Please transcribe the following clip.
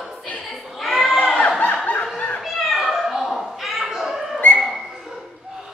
See this?